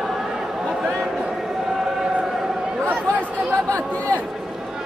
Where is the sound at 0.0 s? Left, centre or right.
Centre.